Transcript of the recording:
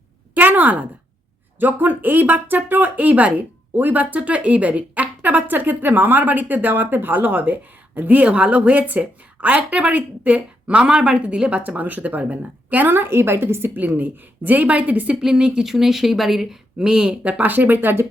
কেন আলাদা? যখন এই বাচ্চাটাও এই বাড়ির, ওই বাচ্চাটাও এই বাড়ির, একটা বাচ্চার ক্ষেত্রে মামার বাড়িতে দেওয়াতে ভালো হবে, দিয়ে ভালো হয়েছে, আর একটা বাড়িতে মামার বাড়িতে দিলে বাচ্চা মানুষ হতে পারবে না। কেননা এই বাড়িতে ডিসিপ্লিন নেই। যেই বাড়িতে ডিসিপ্লিন নেই, কিছু নেই, সেই বাড়ির মেয়ে তার পাশের বাড়িতে তার যে